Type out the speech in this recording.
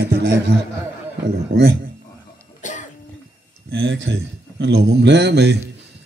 Ti lai kha lo awm e. E khai, a lawmawm hle mai.